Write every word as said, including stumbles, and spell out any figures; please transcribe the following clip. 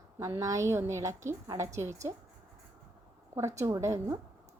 നന്നായി ഒന്ന് ഇളക്കി അടച്ചു വെച്ച് കുറച്ചുകൂടെ ഒന്ന്.